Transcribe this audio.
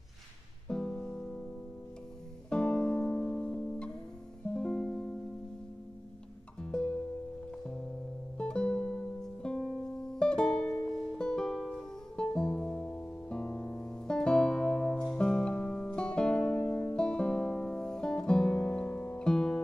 (no speech)